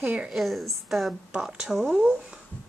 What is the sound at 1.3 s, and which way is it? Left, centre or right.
Speech, centre.